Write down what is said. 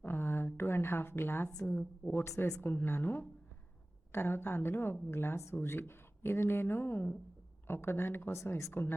2.5 glass oats వేసుకుంటున్నాను. తర్వాత అందులో ఒక గ్లాస్ సూజీ. ఇది నేను ఒకదాని కోసం వేసుకుంటున్నాను.